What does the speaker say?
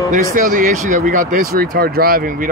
There's still the issue that we got this retard driving. We